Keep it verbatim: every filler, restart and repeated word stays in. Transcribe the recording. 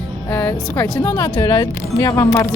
E, Słuchajcie, no na tyle. Ja Wam bardzo